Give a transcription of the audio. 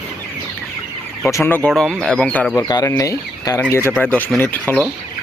প্রচণ্ড গরম এবং তার উপর কারেন্ট নেই। কারেন্ট গিয়েছে প্রায় 10 মিনিট হলো।